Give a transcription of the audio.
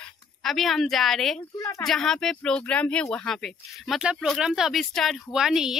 अभी हम जा रहे जहाँ पे प्रोग्राम है वहाँ पे, मतलब प्रोग्राम तो अभी स्टार्ट हुआ नहीं है।